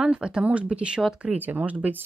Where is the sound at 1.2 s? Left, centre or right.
Right.